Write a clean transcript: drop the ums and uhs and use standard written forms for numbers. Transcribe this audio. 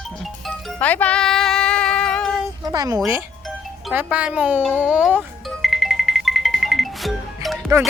Bye bye bye bye หมูดิ bye bye หมู โดน